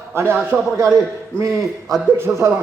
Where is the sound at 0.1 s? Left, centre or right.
Right.